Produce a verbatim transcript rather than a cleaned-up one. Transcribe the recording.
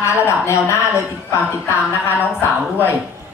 ระดับแนวหน้าเลยติดฝากติดตามนะคะน้องสาวด้วย